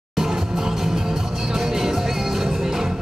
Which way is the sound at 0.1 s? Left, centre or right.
Centre.